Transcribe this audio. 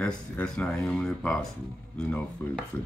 That's not humanly possible, you know, for